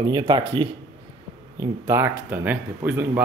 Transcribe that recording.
A linha tá aqui intacta, né? Depois do